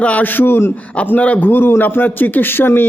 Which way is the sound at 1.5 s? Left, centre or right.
Left.